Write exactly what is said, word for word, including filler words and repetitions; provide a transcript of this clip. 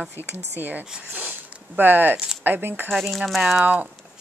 If you can see it. But I've been cutting them out.